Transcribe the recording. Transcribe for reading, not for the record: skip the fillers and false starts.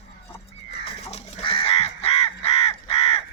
(no speech)